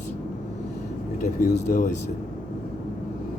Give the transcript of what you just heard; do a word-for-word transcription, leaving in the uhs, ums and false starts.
এটা ফিউজ দেওয়া হয়েছে।